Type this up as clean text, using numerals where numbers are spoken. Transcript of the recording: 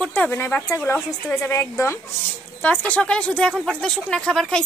করতে হবে না, বাচ্চাগুলো অসুস্থ হয়ে যাবে একদম। তো আজকে সকালে শুধু এখন পর্যন্ত শুকনা খাবার খাইছে।